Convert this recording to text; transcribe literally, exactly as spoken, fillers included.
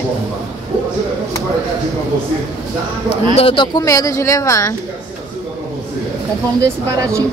Eu tô com medo de levar. Comprar um desse baratinho.